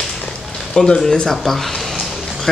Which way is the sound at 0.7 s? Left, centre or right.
Centre.